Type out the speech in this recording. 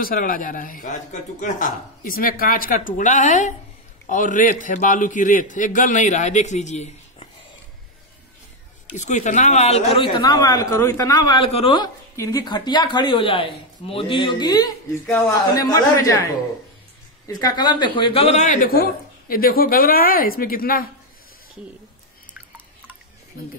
रगड़ा जा रहा है। कांच का टुकड़ा, इसमें कांच का टुकड़ा है और रेत है, बालू की रेत। ये गल नहीं रहा है, देख लीजिए। इसको इतना वाल करो, इतना वाल करो, इतना वाल करो कि इनकी खटिया खड़ी हो जाए। मोदी योगी इसका अपने मठ में जाए। इसका कलर देखो, ये गल रहा है, देखो ये देखो गल रहा है, इसमें कितना।